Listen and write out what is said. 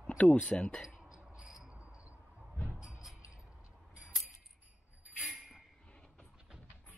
2 cent.